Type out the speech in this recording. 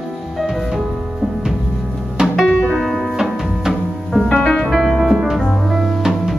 (no speech)